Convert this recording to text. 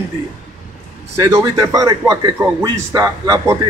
Se dovete fare qualche conquista, la potete.